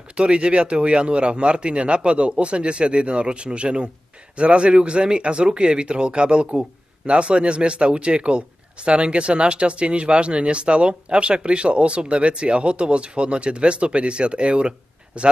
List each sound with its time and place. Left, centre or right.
0.1 s speech: right